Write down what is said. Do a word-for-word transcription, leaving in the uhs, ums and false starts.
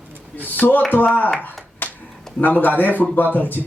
ಸೋತ್ವಾ ನಮ್ಗೆ ಅದೇ ಫುಟ್ಪಾತಲ್ಲಿ.